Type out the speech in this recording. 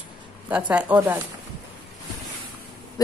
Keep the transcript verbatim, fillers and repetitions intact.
that I ordered.